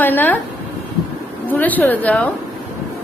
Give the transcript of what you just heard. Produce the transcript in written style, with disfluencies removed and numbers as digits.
হয় না, দূরে সরে যাও।